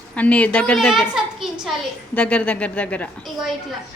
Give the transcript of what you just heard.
అన్ని దగ్గర దగ్గర. అతికించాలి. దగ్గర దగ్గర దగ్గర. ఇగో ఇట్లా.